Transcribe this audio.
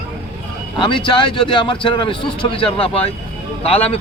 আমি চাই যদি আমার ছেলের আমি সুষ্ঠু বিচার না পাই, তাহলে আমি